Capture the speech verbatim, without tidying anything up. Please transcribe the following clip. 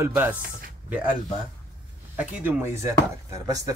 Bass بقلبها أكيد مميزاتها أكثر، بس.